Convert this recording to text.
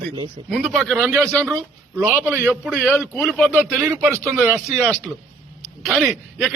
ముందు పక్క రంగేశారు, లోపల ఎప్పుడు ఏది కూలిపోద్దో తెలియని పరిస్థితుంది ఎస్సీ హాస్టల్. కానీ ఇక్కడ.